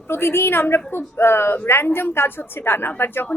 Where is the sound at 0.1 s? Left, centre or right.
Left.